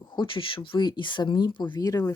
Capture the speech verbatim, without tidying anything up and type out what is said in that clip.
Хочуть, щоб ви і самі повірили.